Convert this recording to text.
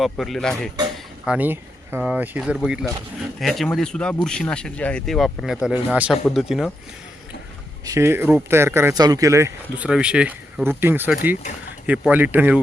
वापरलेलं आहे. आणि हे जर बघितलं आपण तर ह्याच्यामध्ये सुद्धा बुरशीनाशक जे आहे ते वापरण्यात आलेलं आहे. अशा पद्धतीनं हे रोप तयार करायला चालू केलं आहे. दुसरा विषय, रुटिंगसाठी हे पॉलिटनेल.